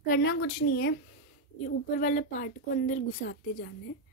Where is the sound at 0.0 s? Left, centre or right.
Left.